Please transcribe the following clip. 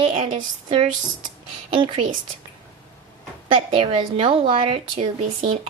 And his thirst increased. But there was no water to be seen.